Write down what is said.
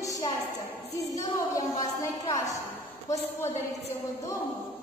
Щастя, зі здоров'ям вас найкраще, господарів цього дому.